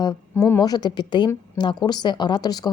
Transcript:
Ви можете піти на курси ораторського.